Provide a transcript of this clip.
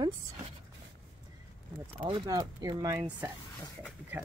And it's all about your mindset, okay, because